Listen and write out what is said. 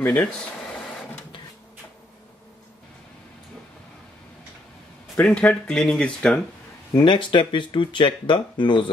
Minutes. Printhead cleaning is done. Next step is to check the nozzle.